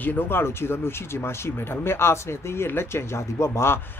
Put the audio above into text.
ရင်တုန်းကလိုခြေစွမ်းမျိုးရှိချင်မှရှိမယ်။ဒါပေမဲ့ အာဆင်နယ်အသင်းရဲ့လက်ကျန်ရာသီဘက်မှာ